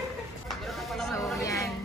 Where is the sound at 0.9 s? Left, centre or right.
Centre.